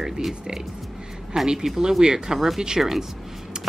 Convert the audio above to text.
These days. Honey, people are weird. Cover up your children's.